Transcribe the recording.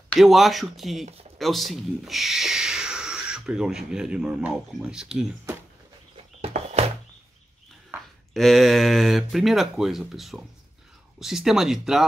Eu acho que é o seguinte. Deixa eu pegar um jighead normal com uma isquinha. Primeira coisa, pessoal. O sistema de trava.